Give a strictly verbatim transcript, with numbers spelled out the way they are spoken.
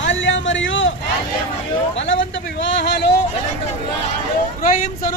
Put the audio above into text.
బాల్య మరియు బలవంతపు వివాహాలు, గృహహింసను.